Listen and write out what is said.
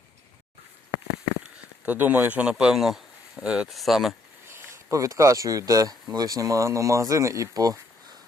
То думаю, що, напевно, те саме повідкачую, де лишні, ну, магазини і по.